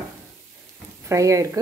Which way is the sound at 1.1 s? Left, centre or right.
Right.